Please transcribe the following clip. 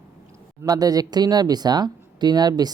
আপনাদের যে cleaner visa.